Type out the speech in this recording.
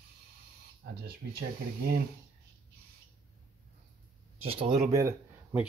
I just recheck it again. Just a little bit. Make